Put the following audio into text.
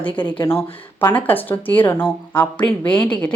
அதிகரிக்கணும், பண கஷ்டம் தீரணும் அப்படின்னு வேண்டிக்கிட்டு.